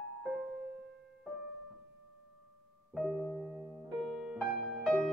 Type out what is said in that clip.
(no speech)